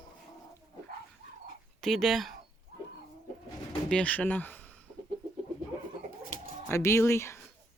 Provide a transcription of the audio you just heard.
Ти де? Бешена. А білий?